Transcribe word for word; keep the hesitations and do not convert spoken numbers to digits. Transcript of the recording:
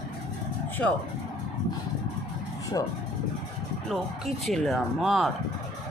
Show show, Lakshmi ছেলে আমার।